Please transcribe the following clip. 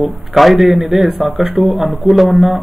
ಕಾಯ್ದೆ ಏನಿದೆ ಸಾಕಷ್ಟು ಅನುಕೂಲವನ್ನ.